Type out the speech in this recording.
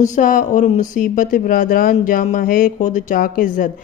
मूसा और मुसीबत बरादरान जामा है खुद चाक ज़द।